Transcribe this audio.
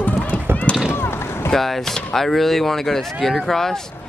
Guys, I really want to go to Skatercross.